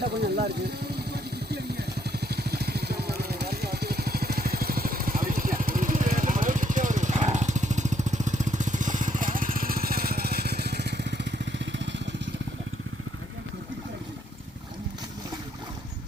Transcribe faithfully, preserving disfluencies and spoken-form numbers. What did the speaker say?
கொஞ்சம் நல்லா இருக்கு.